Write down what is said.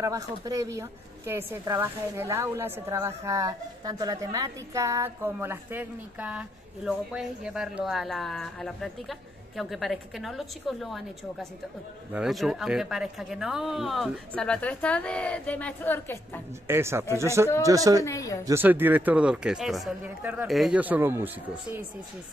Trabajo previo que se trabaja en el aula, se trabaja tanto la temática como las técnicas y luego pues llevarlo a la práctica, que aunque parezca que no, los chicos lo han hecho casi todo. Lo han hecho, aunque parezca que no, Salvatore está de maestro de orquesta. Exacto, yo soy director de orquesta. Eso, el director de orquesta. Ellos son los músicos. Sí.